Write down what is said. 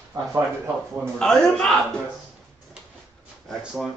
I find it helpful in order to I am up! Excellent.